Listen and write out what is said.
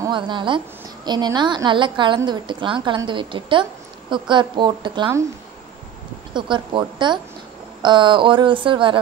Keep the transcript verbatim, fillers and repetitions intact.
அதனால் என்னென்னா நல்லா கலந்து விட்டுக்கலாம். கலந்து விட்டுட்டு குக்கர் போட்டுக்கலாம். குக்கர் போட்டு ஒரு விசில் வர.